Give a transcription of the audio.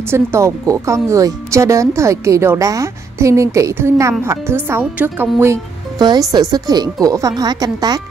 Sinh tồn của con người cho đến thời kỳ đồ đá, thiên niên kỷ thứ 5 hoặc thứ 6 trước công nguyên, với sự xuất hiện của văn hóa canh tác.